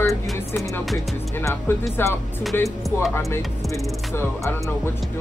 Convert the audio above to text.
You didn't send me no pictures. And I put this out 2 days before I made this video. So I don't know what you're doing.